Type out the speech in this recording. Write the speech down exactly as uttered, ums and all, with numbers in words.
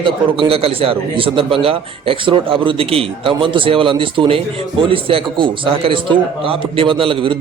పూర్వకంగా కలిశారు. ఈ సందర్భంగా ఎక్స్ రోడ్ అభివృద్ధికి తమ వంతు సేవలు అందిస్తూనే పోలీస్ శాఖకు సహకరిస్తూ ట్రాఫిక్ నిబంధనలకు విరుద్ధ.